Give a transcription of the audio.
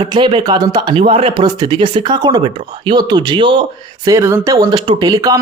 ಕಟ್ಟಲೇಬೇಕಾದಂಥ ಅನಿವಾರ್ಯ ಪರಿಸ್ಥಿತಿಗೆ ಸಿಕ್ಕಾಕೊಂಡು ಬಿಟ್ರು. ಇವತ್ತು ಜಿಯೋ ಸೇರಿದಂತೆ ಒಂದಷ್ಟು ಟೆಲಿಕಾಂ.